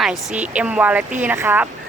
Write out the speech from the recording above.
CM Variety นะครับ